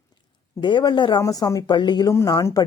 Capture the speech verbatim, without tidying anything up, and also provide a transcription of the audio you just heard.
தேவல்ல ராமசாமி பள்ளியிலும் நான்.